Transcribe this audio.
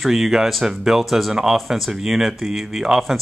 You guys have built as an offensive unit, the offensive.